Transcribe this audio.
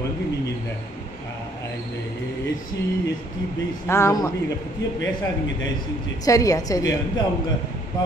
வந்து நீங்கள் இந்த SC ST PC இதை பற்றியே பேசாதீங்க தயவு செஞ்சு. சரியா சரி. இதை வந்து அவங்க.